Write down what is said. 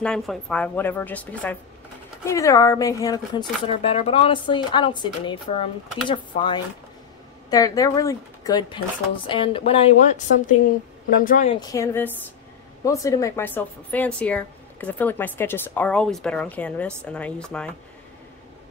9.5, whatever, just because maybe there are mechanical pencils that are better, but honestly, I don't see the need for them. These are fine. They're really good pencils, and when I want something, when I'm drawing on canvas, mostly to make myself feel fancier, because I feel like my sketches are always better on canvas, and then I use my